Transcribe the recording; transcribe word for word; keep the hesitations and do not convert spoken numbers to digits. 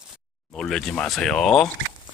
놀라지 마세요.